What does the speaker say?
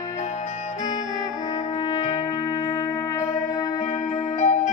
(no speech)